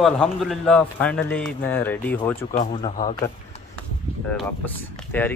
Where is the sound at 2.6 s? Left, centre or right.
Left.